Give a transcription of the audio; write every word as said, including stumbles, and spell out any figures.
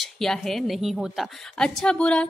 या है नहीं होता। अच्छा बुरा।